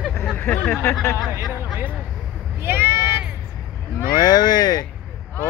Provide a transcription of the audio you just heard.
10, 9,